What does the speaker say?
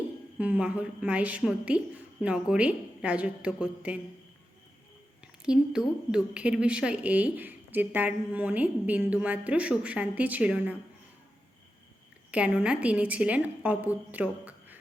মাহিষ্মতী নগরে রাজত্ব করতেন। কিন্তু দুঃখের বিষয় এই যে তার মনে বিন্দুমাত্র সুখ শান্তি ছিল না, কেননা তিনি ছিলেন অপুত্রক।